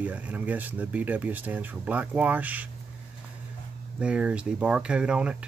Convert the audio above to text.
And I'm guessing the BW stands for Blackwash. There's the barcode on it.